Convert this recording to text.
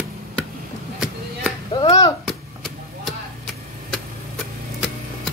Heeh.